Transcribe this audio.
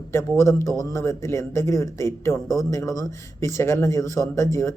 കുറ്റബോധം തോന്നുന്ന വിധത്തിൽ എന്തെങ്കിലും ഒരു തെറ്റുണ്ടോ എന്ന് നിങ്ങളൊന്ന് വിശകലനം ചെയ്ത് സ്വന്തം ജീവിതത്തിൽ.